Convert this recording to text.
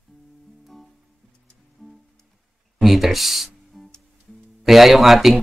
Meters. Kaya yung ating